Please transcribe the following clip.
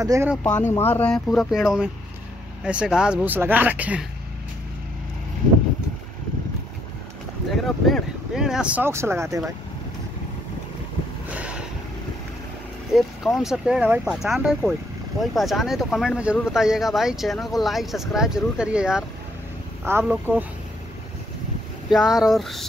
देख रहे हो पानी मार रहे हैं पूरा पेड़ों में, ऐसे घास भूस लगा रखे हैं। देख रहे हो पेड़, पेड़ यहाँ शौक से लगाते हैं भाई। ये कौन सा पेड़ है भाई, पहचान रहे कोई? कोई पहचाने तो कमेंट में ज़रूर बताइएगा भाई। चैनल को लाइक सब्सक्राइब ज़रूर करिए यार। आप लोग को प्यार और।